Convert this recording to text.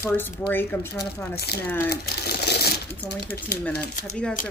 First break, I'm trying to find a snack. It's only 15 minutes. Have you guys